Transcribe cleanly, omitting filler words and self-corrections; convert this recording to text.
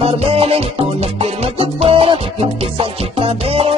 Marlene con las piernas de fuera y empieza el chifladero.